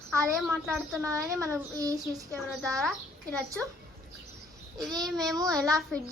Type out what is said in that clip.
అదేం మాట్లాడుతున్నారని మనం ఈ సీసీ కెమెరా ద్వారా వినొచ్చు. ఇది మేము ఎలా ఫిట్.